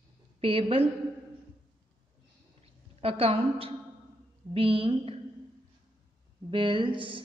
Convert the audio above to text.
Payable account being bills.